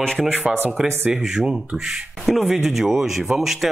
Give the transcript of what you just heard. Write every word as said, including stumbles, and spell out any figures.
Que nos façam crescer juntos. E no vídeo de hoje vamos tentar